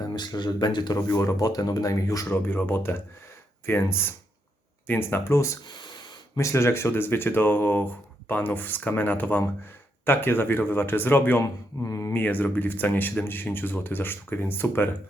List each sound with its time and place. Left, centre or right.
0.2 s speech: left
1.0 s speech: left
2.3 s speech: left
5.6 s a sound: left
6.3 s speech: left
11.9 s speech: left
12.1 s speech: left